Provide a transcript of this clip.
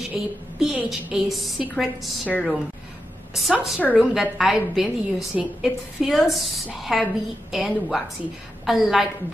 PHA Secret Serum. Some serum that I've been using, it feels heavy and waxy, unlike